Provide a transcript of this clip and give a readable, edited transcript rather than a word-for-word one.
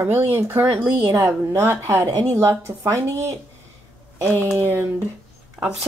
Charmeleon currently, and I have not had any luck to finding it. And I'm